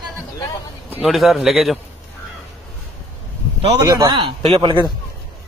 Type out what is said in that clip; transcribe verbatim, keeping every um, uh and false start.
ನೋಡಿ sir, luggage. ತೆಗಿಯಪ್ಪ, ತೆಗಿಯಪ್ಪ luggage.